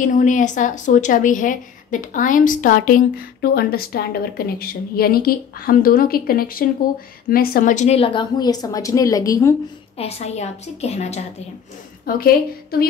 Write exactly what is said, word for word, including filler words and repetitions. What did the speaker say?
इन्होंने ऐसा सोचा भी है that I am starting to understand our connection, यानी कि हम दोनों के कनेक्शन को मैं समझने लगा हूँ या समझने लगी हूँ, ऐसा ही आपसे कहना चाहते हैं। ओके, तो।